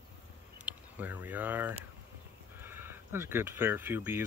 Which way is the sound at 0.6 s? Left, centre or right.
Centre.